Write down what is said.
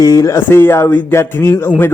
येईल, असे या विद्यार्थिनी उमेदवार.